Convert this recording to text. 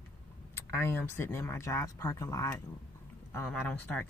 I am sitting in my job's parking lot. I don't start.